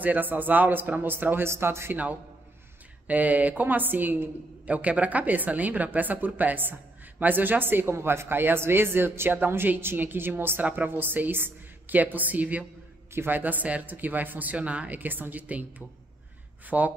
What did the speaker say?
Essas aulas para mostrar o resultado final. Como assim? É o quebra-cabeça, lembra? Peça por peça. Mas eu já sei como vai ficar. E às vezes eu te dar um jeitinho aqui de mostrar para vocês que é possível, que vai dar certo, que vai funcionar. É questão de tempo. Foco.